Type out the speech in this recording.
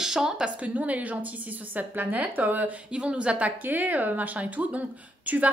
Méchants parce que nous on est les gentils ici sur cette planète, ils vont nous attaquer, machin et tout. Donc tu vas